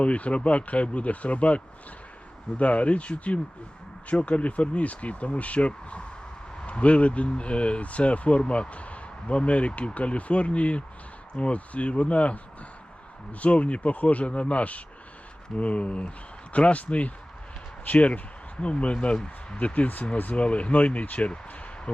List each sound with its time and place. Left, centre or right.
0.0 s speech: left
13.4 s speech: left
19.5 s speech: left
20.3 s speech: left